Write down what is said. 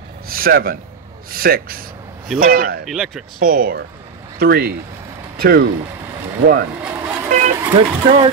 7, 6, 5, Electrics. 4, 3, 2, 1. Good start.